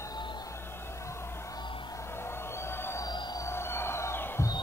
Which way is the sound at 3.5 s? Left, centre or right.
Left.